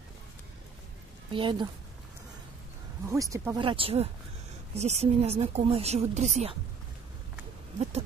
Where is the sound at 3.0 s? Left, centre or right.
Centre; by 6.5 s right.